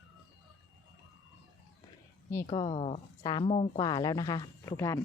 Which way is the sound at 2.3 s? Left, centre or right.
Centre.